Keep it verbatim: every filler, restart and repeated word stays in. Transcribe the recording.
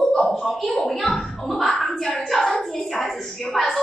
不苟同，因为我们要我们把他当家人，就好像今天小孩子学坏的时候。